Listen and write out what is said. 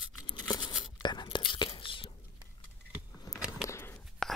And in this case, I